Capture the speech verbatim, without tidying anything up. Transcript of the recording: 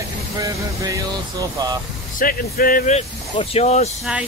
Second favourite meal so far. Second favourite. What's yours?